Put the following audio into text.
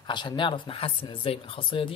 عشان نعرف نحسن إزاي من الخاصية دي.